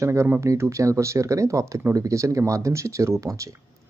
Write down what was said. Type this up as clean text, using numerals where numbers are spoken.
अगर हम अपने यूट्यूब चैनल पर शेयर करें तो आप तक नोटिफिकेशन के माध्यम से जरूर पहुंचे।